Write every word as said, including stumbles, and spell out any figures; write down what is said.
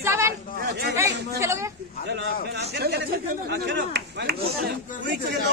Seven, eight, खेलोगे?